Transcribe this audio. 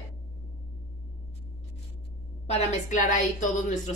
Para mezclar ahí todos nuestros